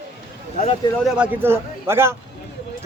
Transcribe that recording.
दादा, ते जाऊ द्या, बाकीचं बघा.